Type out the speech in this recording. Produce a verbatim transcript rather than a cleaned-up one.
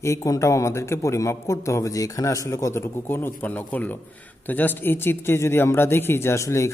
এই কোণটাও আমাদেরকে পরিমাপ করতে হবে যে এখানে আসলে কতটুকু কোণ উৎপন্ন করলো। তো জাস্ট এই চিত্রে যদি আমরা দেখি যে আসলে।